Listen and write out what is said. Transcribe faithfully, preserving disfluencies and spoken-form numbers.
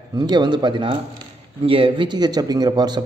இங்கே வந்து பார்த்தீங்கன்னா இங்கே விஜிஹெச் அப்படிங்கிற பவர்.